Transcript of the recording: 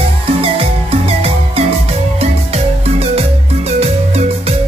(no speech)